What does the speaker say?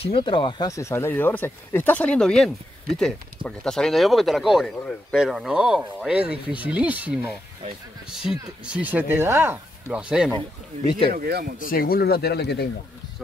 Si no trabajás esa ley de Orce, está saliendo bien, ¿viste? Porque está saliendo bien porque te la cobren. Pero no, es dificilísimo. Si se te da, lo hacemos, ¿viste? Según los laterales que tenga.